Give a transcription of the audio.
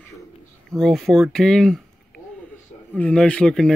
Roll 14. It was a nice looking